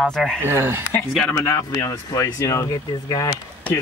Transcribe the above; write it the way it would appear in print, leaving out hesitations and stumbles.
Yeah, he's got a monopoly on this place, you know. Get this guy.